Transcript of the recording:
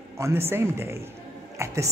On the same day, at the